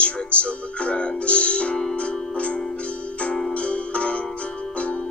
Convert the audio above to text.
Tricks over cracks.